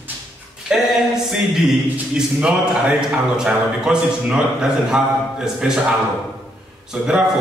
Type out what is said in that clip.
ACD is not a right angle triangle because it doesn't have a special angle. So therefore,